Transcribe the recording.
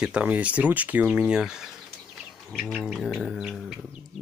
И там есть ручки у меня.